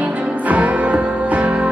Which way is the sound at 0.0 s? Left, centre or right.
Right.